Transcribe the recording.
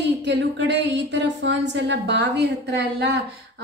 ಈ ಕೆಲವು ಕಡೆ ಈ ಥರ ಫರ್ನ್ಸ್ ಎಲ್ಲ ಬಾವಿ ಹತ್ರ ಎಲ್ಲ.